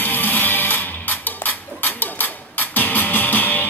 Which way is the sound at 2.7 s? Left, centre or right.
Left.